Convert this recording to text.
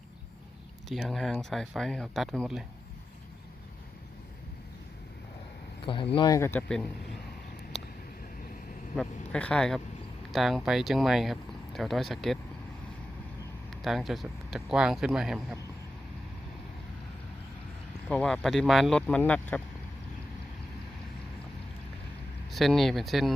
ตี้ห่างๆ สายไฟเขาตัดไปหมดเลย ก็แหมน้อยก็จะเป๋นแบบคล้ายๆ ครับ ตางไปเจียงใหม่ครับ แถวดอยสะเก็ด ตางจะกว้างขึ้นมาแหมครับ เพราะว่าปริมาณรถมันนักครับ เส้นนี้เป๋นเส้น